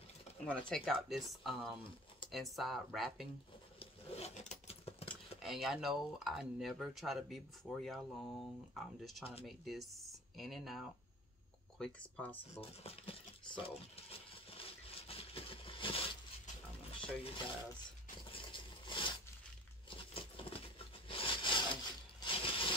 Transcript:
I'm going to take out this inside wrapping. And y'all know I never try to be before y'all long. I'm just trying to make this in and out quick as possible. So I'm going to show you guys.